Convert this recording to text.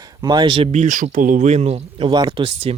Майже більшу половину вартості.